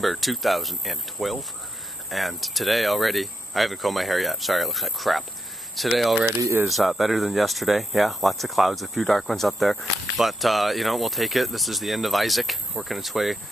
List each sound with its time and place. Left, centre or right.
0.0 s speech: centre
6.2 s speech: right
6.7 s speech: centre